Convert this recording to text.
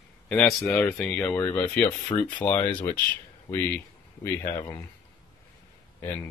And that's the other thing you gotta worry about. If you have fruit flies, which we have them, and